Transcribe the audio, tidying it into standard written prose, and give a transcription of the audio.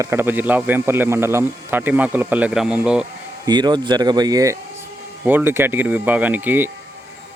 కడప జిల్లా వేంపల్లె మండలం తాటిమాకులపల్లె గ్రామంలో ఈరోజు జరగబోయే ఓల్డ్ కేటగిరీ విభాగానికి.